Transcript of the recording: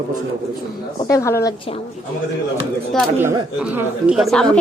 পছন্দ করেছো? ওটাই ভালো লাগছে আমার। তো আপনি, হ্যাঁ, ঠিক আছে, আমাকে।